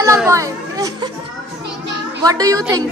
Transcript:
Boy, what do you think?